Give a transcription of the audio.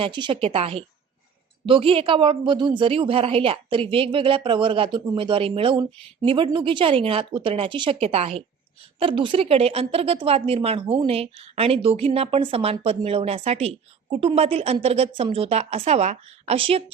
शक्यता आहे. दोघी एका वॉर्डमधून जरी उभ्या राहिल्या तरी वेगवेगळ्या प्रवर्गातून उमेदवारी मिळवून निवडणुकीच्या रिंगणात उतरण्याची शक्यता आहे. तर दुसरीकडे अंतर्गत वाद निर्माण होऊ नये आणि दोघींना पण समान पद मिळवण्यासाठी कुटुंबातील अंतर्गत समझोता असावा अशी एक.